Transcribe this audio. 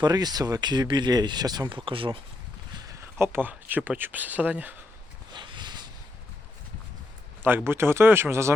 Борисовик юбілей. Зараз вам покажу. Опа, чупа-чупси зелені. Так, будьте готові, що ми.